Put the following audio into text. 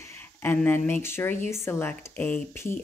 And then make sure you select a